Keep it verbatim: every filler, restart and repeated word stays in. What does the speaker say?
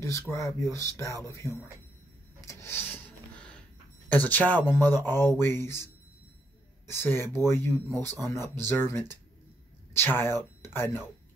Describe your style of humor. As a child, my mother always said, boy, you most unobservant child I know.